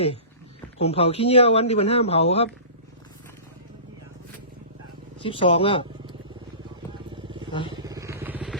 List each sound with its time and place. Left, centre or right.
0.8 s speech: centre
5.2 s speech: centre
7.1 s vehicle: centre